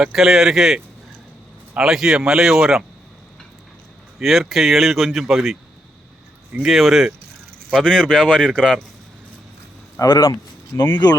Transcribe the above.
தக்கலை அருகே அழகிய மலையோரம் இயற்கை எழில் கொஞ்சும் பகுதி. இங்கே ஒரு பதநீர் வியாபாரி இருக்கிறார். அவரிடம் நொங்கு.